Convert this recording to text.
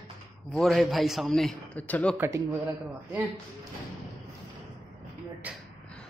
वो रहे भाई सामने। तो चलो कटिंग वगैरह करवाते हैं।